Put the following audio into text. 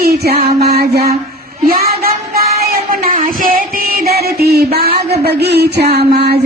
बगीचा माझा. या गंगा यमुना शेती धरती बाग बगीचा माझा.